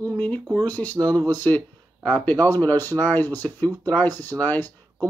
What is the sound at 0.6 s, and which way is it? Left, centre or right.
Speech, left.